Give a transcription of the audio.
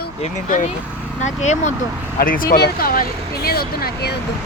ఏం తింటావు? నాకేమొద్దు, అడిగి తినేది కావాలి. తినేది వద్దు, నాకేదొద్దు.